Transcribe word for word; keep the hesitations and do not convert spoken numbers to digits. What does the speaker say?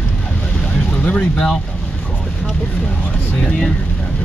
There's the Liberty Bell. See it? Yeah.